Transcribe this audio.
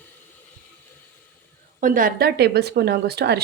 ಒಂದು ಅರ್ಧ table spoon ಆಗೋಷ್ಟು.